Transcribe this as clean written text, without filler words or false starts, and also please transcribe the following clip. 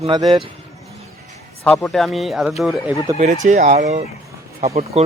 আপনাদের সাপোর্টে আমি এতদূর এগোতে পেরেছি, আরও সাপোর্ট করুন।